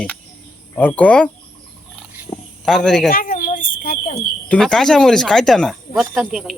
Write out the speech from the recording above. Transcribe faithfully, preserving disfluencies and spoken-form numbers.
অর্ক, তাড়াতাড়ি খা। তুমি কাঁচা মরিচ খাইতা না? ভর্তা দিয়ে খাই।